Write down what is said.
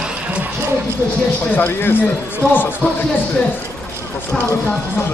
Człowiek i coś jeszcze, to coś jeszcze cały czas.